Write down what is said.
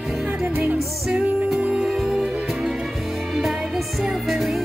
Cuddling soon by the silvery.